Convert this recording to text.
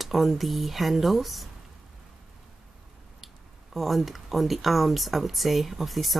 on the handles, or on the arms, I would say, of the